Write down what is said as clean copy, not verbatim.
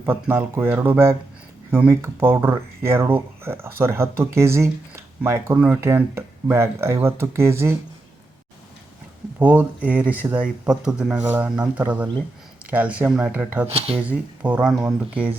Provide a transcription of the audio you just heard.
24 2 bag, humic powder 2, sorry, 10 KG, micronutrient bag 50 KG. ಬೋದ್ ಏರಿಸಿದ 20 ದಿನಗಳ ನಂತರದಲ್ಲಿ calcium nitrate 10 KG, boron 1 KG.